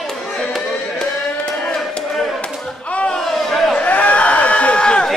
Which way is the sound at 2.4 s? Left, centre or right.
Left.